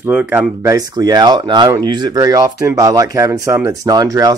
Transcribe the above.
Look, I'm basically out, and I don't use it very often, but I like having some that's non-drowsy.